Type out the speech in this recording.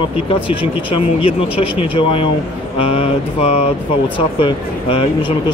Aplikację, dzięki czemu jednocześnie działają dwa WhatsAppy i możemy korzystać.